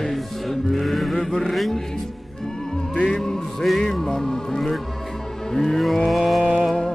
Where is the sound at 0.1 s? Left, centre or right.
Centre.